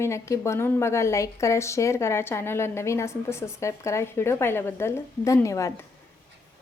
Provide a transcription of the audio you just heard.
नक्की बनवून बघा, लाईक करा, शेअर करा. चॅनलला नवीन असेल तर सबस्क्राईब करा. व्हिडिओ पाहिल्याबद्दल धन्यवाद.